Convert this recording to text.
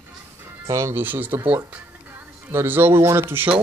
And this is the board. That is all we wanted to show.